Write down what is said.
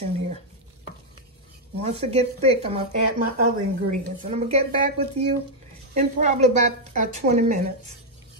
In here. Once it gets thick, I'm going to add my other ingredients. And I'm going to get back with you in probably about 20 minutes.